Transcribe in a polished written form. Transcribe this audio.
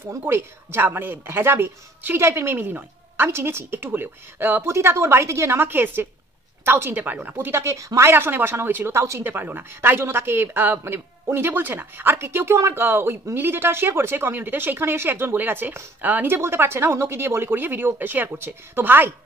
Phone করে যা মানে হেজাবে, সেই টাইপের মেয়ে মিলি নয়। আমি চিনেছি একটু হলেও। পতিতা তো ওর বাড়িতে গিয়ে নামাক খেয়ে এসছে, তাও চিনতে পারলো না। পতিতাকে মায়ের আসনে বসানো হয়েছিল, তাও চিনতে পারলো না। তাই জন্য তাকে মানে ও নিজে বলছে না। আর কেউ কেউ আমার ওই মিলি যেটা শেয়ার করেছে কমিউনিটিতে, সেইখানে এসে একজন বলে গেছে, নিজে বলতে পারছে না, অন্যকে দিয়ে বলে করিয়ে ভিডিও শেয়ার করছে। তো ভাই।